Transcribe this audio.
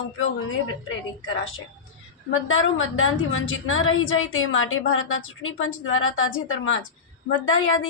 ઉપયોગ અંગે પ્રેરિત કરાશે. મતદારો મતદાનથી વંચિત ન રહી જાય તે માટે ભારતના ચૂંટણી પંચ દ્વારા તાજેતરમાં જ મતદાર યાદી.